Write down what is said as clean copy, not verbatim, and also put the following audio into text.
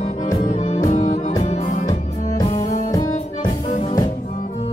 (no speech)